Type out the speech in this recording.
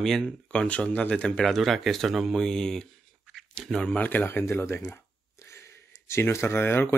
También con sondas de temperatura, que esto no es muy normal que la gente lo tenga. Si nuestro radiador